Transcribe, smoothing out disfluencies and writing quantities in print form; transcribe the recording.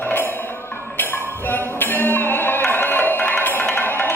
(no speech)